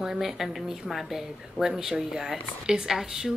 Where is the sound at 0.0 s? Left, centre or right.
Centre.